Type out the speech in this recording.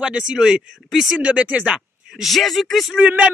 De Siloé, piscine de Bethesda. Jésus-Christ lui-même.